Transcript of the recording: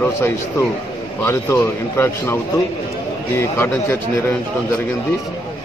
భరోసా ఇస్తూ వారితో ఇంటరాక్షన్ అవుతూ ఈ కాటన్ చర్చ్ నిర్వహించడం జరిగింది.